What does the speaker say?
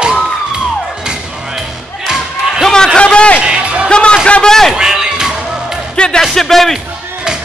Come on, Kirby! Come on, Kirby! Get that shit, baby!